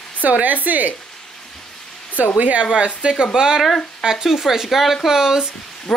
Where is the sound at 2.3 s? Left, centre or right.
Right.